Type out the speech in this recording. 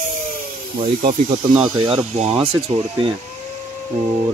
भाई काफ़ी खतरनाक है यार, वहाँ से छोड़ते हैं। और।